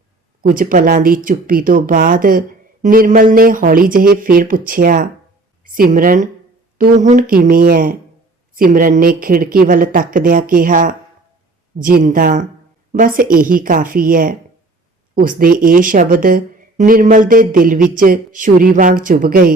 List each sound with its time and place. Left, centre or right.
0.4 s speech: right